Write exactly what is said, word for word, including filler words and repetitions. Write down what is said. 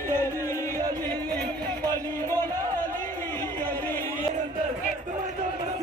Ali Ali Ali Maula Ali Ali.